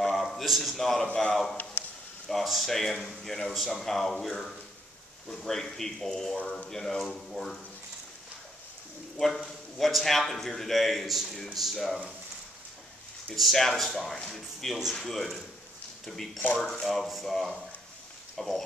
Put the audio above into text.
This is not about us saying, somehow we're great people, or, or what's happened here today is it's satisfying. It feels good to be part of Ohio.